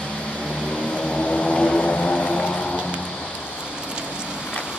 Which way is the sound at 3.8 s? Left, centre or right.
Right.